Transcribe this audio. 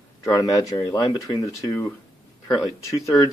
Draw an imaginary line between the two. Currently 2/3.